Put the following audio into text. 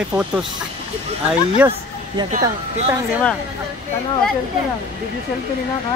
Photos. Ayos. Yan, kitang lima. Tanaw, selfie lang. Video selfie ni na ha.